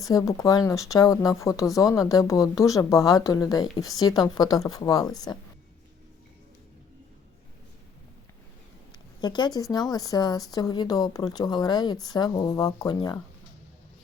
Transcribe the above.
Це буквально ще одна фотозона, де було дуже багато людей, і всі там фотографувалися. Як я дізналася з цього відео про цю галерею, це голова коня.